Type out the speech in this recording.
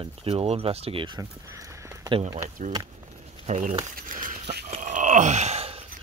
To do a little investigation. They went right through our little.